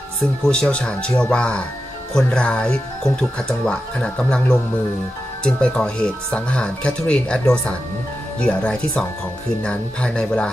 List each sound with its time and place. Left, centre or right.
0.5 s speech: centre